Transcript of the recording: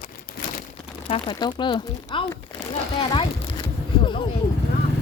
ถ้าข่อยตกเลย เอ้าแล้วแต่ได้โดดลงเองเนาะ